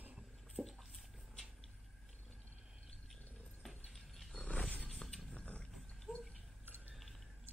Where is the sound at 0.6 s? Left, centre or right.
Centre.